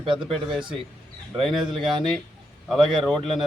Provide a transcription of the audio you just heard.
పెద్దపీట వేసి డ్రైనేజీలు కానీ అలాగే రోడ్ల.